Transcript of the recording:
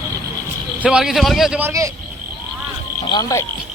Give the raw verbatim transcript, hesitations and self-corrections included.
ഇച്ചിരി മാറി, ഇച്ചിരി മാറി, ഇച്ചിരി മാറി. കാണട്ടെ.